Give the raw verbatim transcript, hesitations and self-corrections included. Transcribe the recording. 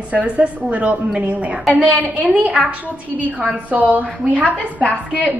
So is this little mini lamp. And then in the actual T V console, we have this basket.